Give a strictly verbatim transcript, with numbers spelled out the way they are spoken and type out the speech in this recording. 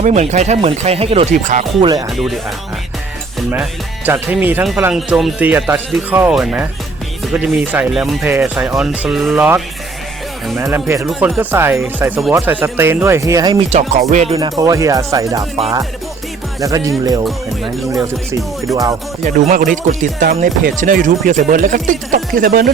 ไม่เหมือนใครถ้าเหมือนใครให้กระโดดถีบขาคู่เลยอ่ะดูดิอ่ะอ่ะเห็นไหมจัดให้มีทั้งพลังโจมตีอัตรา critical เห็นไหมแล้วก็จะมีใส่ Rampage ใส่ Onslaught เห็นไหม Rampage ทุกคนก็ใส่ใส่ Sword ใส่ Strength ด้วยเฮียให้มีเจาะเกราะเวทด้วยนะ เพราะว่าเฮียใส่ดาบฟ้า แล้วก็ยิงเร็วเห็นไหมยิงเร็ว สิบสี่ ไปดูเอา อยากดูมากกว่านี้กดติดตามในเพจ channel YouTube เพียเซเบิร์นแล้วก็ TikTok เพียเซเบิร์นด้วย.